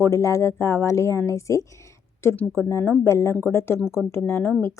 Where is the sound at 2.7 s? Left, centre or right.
Left.